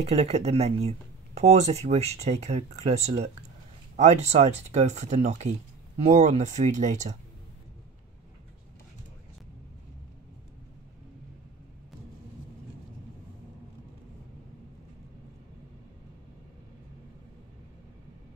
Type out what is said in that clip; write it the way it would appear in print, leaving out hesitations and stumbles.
Take a look at the menu. Pause if you wish to take a closer look. I decided to go for the gnocchi. More on the food later.